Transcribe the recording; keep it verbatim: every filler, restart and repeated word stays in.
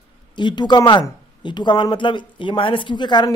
ई to का मान, ई to का मान मतलब ये माइनस क्यू के कारण।